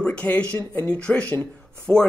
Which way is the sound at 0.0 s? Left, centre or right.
Centre.